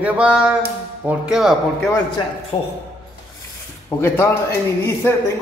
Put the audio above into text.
¿Qué va? ¿Por qué va? ¿Por qué va el chat? Oh. Porque está en Ibiza, tengo.